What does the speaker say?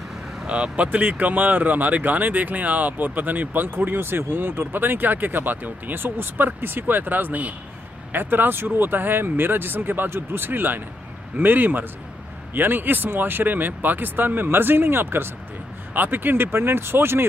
पतली कमर, हमारे गाने देख लें आप, और पता नहीं पंखुड़ियों से होंठ, और पता नहीं क्या क्या क्या बातें होती हैं। सो उस पर किसी को एतराज़ नहीं है। एतराज़ शुरू होता है मेरा जिस्म के बाद जो दूसरी लाइन है, मेरी मर्ज़ी। यानी इस मुआशरे में, पाकिस्तान में मर्ज़ी नहीं आप कर सकते, आप एक इंडिपेंडेंट सोच नहीं।